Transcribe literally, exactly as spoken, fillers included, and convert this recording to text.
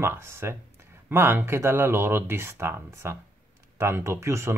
Masse, ma anche dalla loro distanza. Tanto più sono